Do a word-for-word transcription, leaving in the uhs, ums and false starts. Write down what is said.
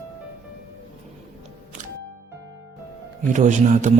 ఈరోజు నాతో.